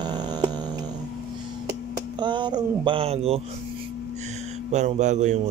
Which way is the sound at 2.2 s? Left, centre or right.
Centre.